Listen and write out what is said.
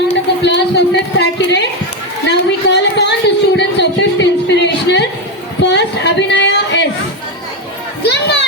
Round of applause for fifth accurate. Now we call upon the students of fifth inspirational. First, Abhinaya S. Good.